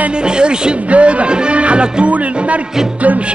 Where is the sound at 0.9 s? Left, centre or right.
Right.